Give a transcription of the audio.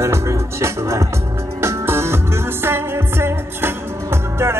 Pretty chick around. To the sad, sad truth, the dirty.